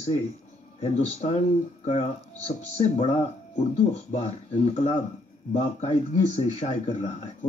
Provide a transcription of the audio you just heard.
से हिंदुस्तान का सबसे बड़ा उर्दू अखबार इनकलाब बाकायदगी से शाये कर रहा है।